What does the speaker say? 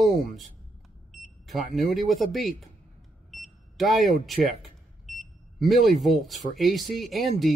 Ohms. Continuity with a beep. Diode check. Millivolts for AC and DC.